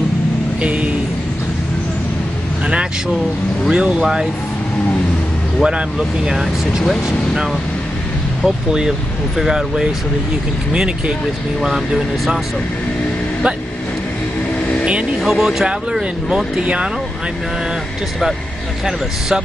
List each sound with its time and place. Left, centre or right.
0.6 s speech: right
3.7 s speech: centre
5.6 s speech: centre
8.5 s speech: centre
15.2 s speech: centre
16.6 s speech: right
18.9 s speech: centre